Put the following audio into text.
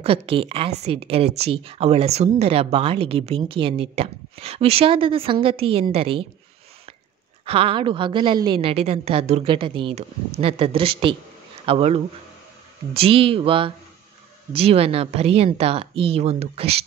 ಮುಖಕ್ಕೆ ಆ್ಯಸಿಡ್ ಎರಚಿ ಅವಳ ಸುಂದರ ಬಾಳಿಗೆ ಬೆಂಕಿಯನ್ನಿಟ್ಟ. ವಿಷಾದದ ಸಂಗತಿ ಎಂದರೆ ಹಾಡು ಹಗಲಲ್ಲೇ ನಡೆದಂಥ ದುರ್ಘಟನೆ ಇದು. ನತದೃಷ್ಟಿ ಅವಳು ಜೀವನ ಪರ್ಯಂತ ಈ ಒಂದು ಕಷ್ಟ.